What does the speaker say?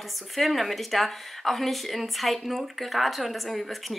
Das zu filmen, damit ich da auch nicht in Zeitnot gerate und das irgendwie übers Knie